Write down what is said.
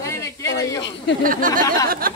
Nadie me quiere yo.